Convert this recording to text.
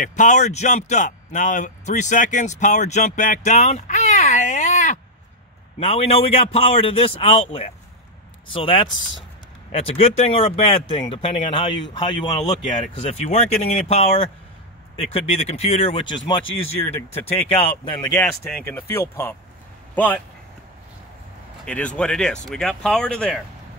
Power jumped up. Now 3 seconds, power jumped back down. Ah, yeah. Now we know we got power to this outlet. So that's a good thing or a bad thing, depending on how you want to look at it. Because if you weren't getting any power, it could be the computer, which is much easier to take out than the gas tank and the fuel pump. But it is what it is. So we got power to there.